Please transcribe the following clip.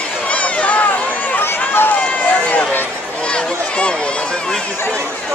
I don't know what the score was. I said, read your text.